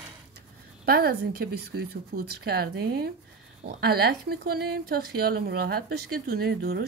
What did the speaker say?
بعد از اینکه بیسکویت رو پودر کردیم الک می‌کنیم تا خیالمون راحت بشه که دونه درشت.